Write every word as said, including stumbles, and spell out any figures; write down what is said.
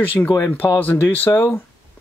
You can go ahead and pause and do so.